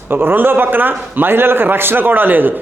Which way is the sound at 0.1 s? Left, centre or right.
Right.